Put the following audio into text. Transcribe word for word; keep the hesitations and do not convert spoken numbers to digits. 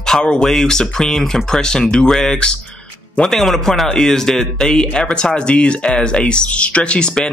Powerwave Supreme Compression Durags. One thing I want to point out is that they advertise these as a stretchy spandex.